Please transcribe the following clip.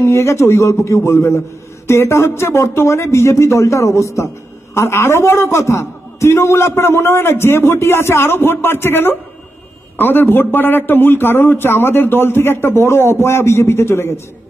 নিয়ে গেছে, ওই গল্প কেউ বলবে না। তো এটা হচ্ছে বর্তমানে বিজেপি দলটার অবস্থা। আর আরো বড় কথা, তৃণমূল আপনারা মনে হয় না যে ভোটই আসে আরো ভোট বাড়ছে কেন? আমাদের ভোট বাড়ার একটা মূল কারণ হচ্ছে আমাদের দল থেকে একটা বড় অপয়া বিজেপিতে চলে গেছে।